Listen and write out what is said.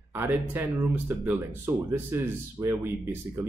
Added 10 rooms to building. So this is where we basically